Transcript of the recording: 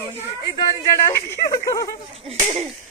ये दोनों जड़ा लगी।